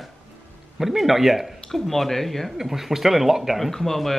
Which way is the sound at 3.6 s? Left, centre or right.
Centre.